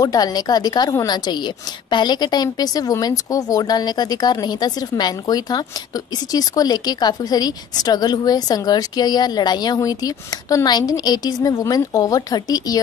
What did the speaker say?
Vote डालने का अधिकार होना चाहिए। पहले के टाइम पे सिर्फ वुमेन्स को वोट डालने का अधिकार नहीं था, सिर्फ मैन को ही था। तो इसी चीज़ को लेके काफ़ी सारी स्ट्रगल हुए, संघर्ष किया गया, लड़ाइयाँ हुई थी। तो 1980s में women over 30 years।